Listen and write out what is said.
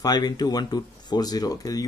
5 into 1240. Okay,